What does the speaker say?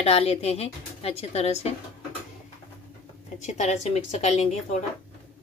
डाल लेते हैं अच्छी तरह से मिक्स कर लेंगे थोड़ा।